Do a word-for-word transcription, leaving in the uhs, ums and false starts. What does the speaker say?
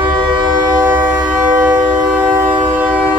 (no speech)